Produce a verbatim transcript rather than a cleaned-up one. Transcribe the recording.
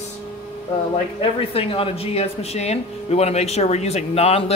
Uh, like everything on a G S machine, we want to make sure we're using non